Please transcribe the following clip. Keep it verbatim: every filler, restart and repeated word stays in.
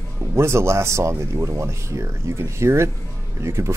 What is the last song that you would want to hear? You can hear it, or you can